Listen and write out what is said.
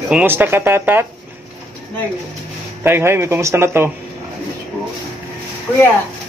Kumusta ka, Tatat? Tay Jaime, kumusta na to? Ayos po. Kuya.